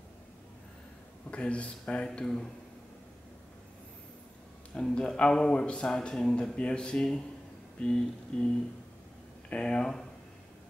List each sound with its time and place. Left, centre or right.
1.3 s a man's voice: centre
4.7 s a man's voice: centre
9.5 s a man's voice: centre